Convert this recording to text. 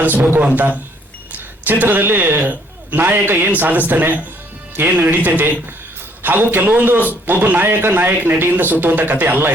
ಸಾಧಿಸ್ಬೇಕು ಅಂತ. ಚಿತ್ರದಲ್ಲಿ ನಾಯಕ ಏನ್ ಸಾಧಿಸ್ತಾನೆ, ಏನ್ ನಡೀತೈತಿ, ಹಾಗೂ ಕೆಲವೊಂದು ಒಬ್ಬ ನಾಯಕ ನಾಯಕ ನಟಿಯಿಂದ ಸುತ್ತುವಂತ ಕತೆ ಅಲ್ಲ.